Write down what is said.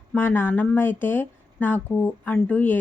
మా నాన్నమ్మ అయితే నాకు అంటూ.